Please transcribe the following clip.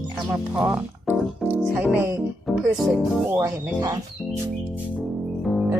เอามาเพาะ ใช้ในพืชสวนครัวเห็นไหมคะ